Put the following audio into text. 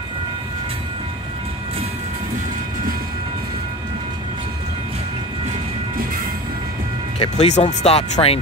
Okay, please don't stop, train.